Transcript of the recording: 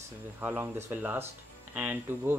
how long this will last. And to go